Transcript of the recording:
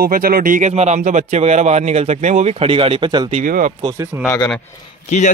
है, चलो ठीक है, इसमें आराम से बच्चे वगैरह बाहर निकल सकते हैं, वो भी खड़ी गाड़ी पर चलती हुई, आप कोशिश ना करें की जाए।